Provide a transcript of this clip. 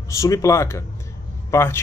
Subplaca, parte